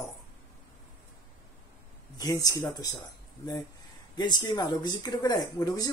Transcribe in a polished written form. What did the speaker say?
原付だとしたらね、原付今60キロぐらい、もう60